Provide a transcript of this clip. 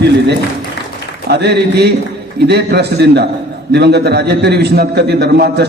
ಇದೆ. ಅದೇ ರೀತಿ ಇದೇ ಟ್ರಸ್ಟ್ದಿಂದ ದಿವಂಗತ ರಾಜೇಶ್ವರಿ ವಿಶ್ವನಾಥ್ ಕತ್ತಿ ಧರ್ಮಾರ್ಥ.